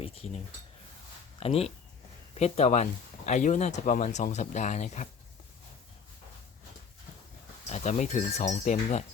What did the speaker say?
อีกทีหนึ่ง อันนี้ เพชรตะวันอายุน่าจะประมาณ 2 สัปดาห์นะครับ อาจจะไม่ถึง 2 เต็มด้วย